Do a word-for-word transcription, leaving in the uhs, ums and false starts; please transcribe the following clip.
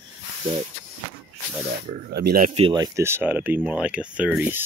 But whatever. I mean, I feel like this ought to be more like a thirty.